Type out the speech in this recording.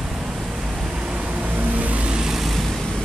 (no speech)